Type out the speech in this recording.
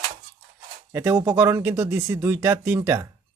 এতে উপকরণ কিন্তু দিছি দুইটা তিনটা।